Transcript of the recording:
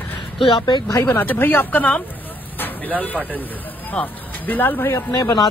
तो यहाँ पे एक भाई बनाते, भाई आपका नाम? बिलाल पाटनकर. हाँ, बिलाल भाई अपने बना।